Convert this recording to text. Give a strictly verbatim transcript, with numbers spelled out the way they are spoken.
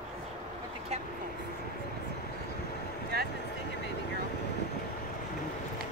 With the chemicals. Jasmine, stay here, baby girl.